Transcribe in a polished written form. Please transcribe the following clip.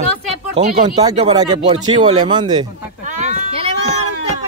No sé por Un contacto para que por chivo le mande. ¿Qué le va a dar usted?